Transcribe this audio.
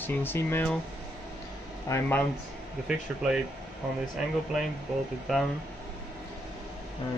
CNC mill. I mount the fixture plate on this angle plane, bolt it down.